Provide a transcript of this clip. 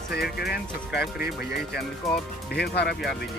Share करें and subscribe करिए भैया के चैनल को और ढेर सारा प्यार दीजिए।